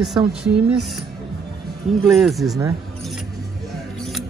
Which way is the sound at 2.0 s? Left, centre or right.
Centre.